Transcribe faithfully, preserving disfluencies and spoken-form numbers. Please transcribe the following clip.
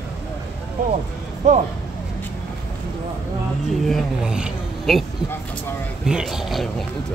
Paul, Paul. Yeah, man.